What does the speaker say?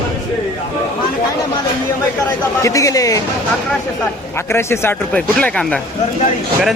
किती गेले? 1160. 1160 रुपये. कुठला आहे कांदा? करंजाळी.